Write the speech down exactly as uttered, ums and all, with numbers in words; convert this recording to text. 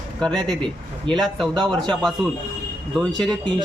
करण्यात येते. गेल्या चौदा वर्षापासून दोनशे ते तीनशे.